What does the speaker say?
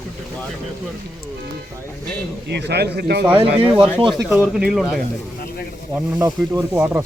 ఈ సాయిల్కి వర్షం వస్తే ఇక్కడ వరకు నీళ్లు ఉంటాయండి. 1.5 ఫీట్ వరకు వాటర్.